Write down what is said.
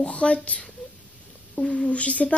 Roth, ou je sais pas.